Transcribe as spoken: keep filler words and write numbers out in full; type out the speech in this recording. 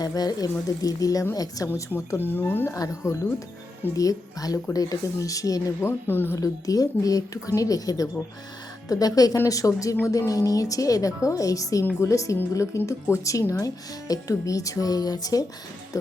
এবার এর মধ্যে দিয়ে দিলাম এক চামচ মতো নুন আর হলুদ দিয়ে ভালো করে এটাকে মিশিয়ে নেব নুন হলুদ দিয়ে দিয়ে একটুখানি রেখে দেবো। তো দেখো এখানে সবজির মধ্যে নিয়ে নিয়েছি, এই দেখো এই সিমগুলো, সিমগুলো কিন্তু কচি নয়, একটু বীজ হয়ে গেছে। তো।